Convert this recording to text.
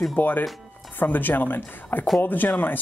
Bought it from the gentleman. I called the gentleman. I